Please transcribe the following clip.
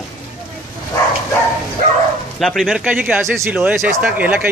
La primera calle que hace en Siloé es esta, que es la calle.